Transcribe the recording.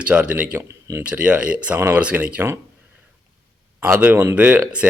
Charge நிற்கும். சரியா? 7 ஹவர்ஸ்க்கு நிற்கும். அது வந்து.